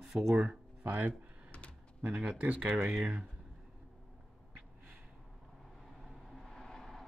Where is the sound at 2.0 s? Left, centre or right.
Right.